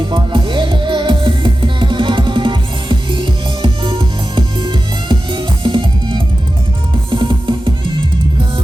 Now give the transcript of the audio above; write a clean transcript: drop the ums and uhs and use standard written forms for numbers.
บ่ไหลลืมนา